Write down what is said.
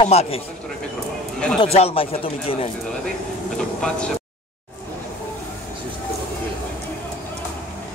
Ο Μάκ έχει. Πού το Τζάλμα έχει ατομική ενέργεια. Δηλαδή, με το που πάτησε.